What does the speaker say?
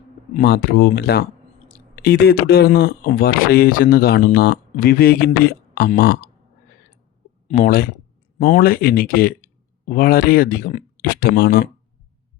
മാത്രവുമല്ല, ഇതേ തുടർന്ന് വർഷയെ ചെന്ന് കാണുന്ന വിവേകിന്റെ അമ്മ, മോളെ എനിക്ക് വളരെയധികം ഇഷ്ടമാണ്.